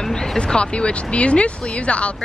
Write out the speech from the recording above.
Is coffee, which these new sleeves that Alfred